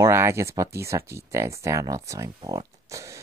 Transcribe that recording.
More ideas, but these are details, they are not so important.